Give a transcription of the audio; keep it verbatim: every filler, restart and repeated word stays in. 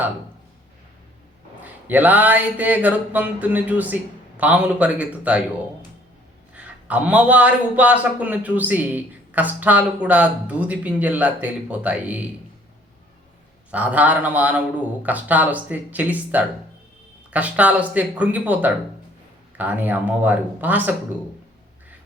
ఎలా అయితే గరుత్మంతుని చూసి పాములు పరిగెత్తుతాయో, అమ్మవారి ఉపాసకుని చూసి కష్టాలు కూడా దూది పింజల్లా తేలిపోతాయి. సాధారణ మానవుడు కష్టాలు వస్తే చెలిస్తాడు, కష్టాలు వస్తే కృంగిపోతాడు. కానీ అమ్మవారి ఉపాసకుడు.